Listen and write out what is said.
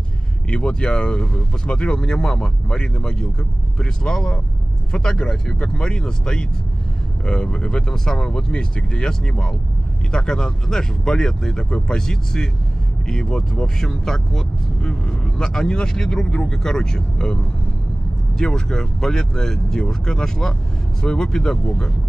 И вот я посмотрел, мне мама Марины Могилко прислала фотографию, как Марина стоит в этом самом вот месте, где я снимал. И так она, знаешь, в балетной такой позиции. И вот, в общем, так вот, они нашли друг друга, короче. Девушка, балетная девушка нашла своего педагога.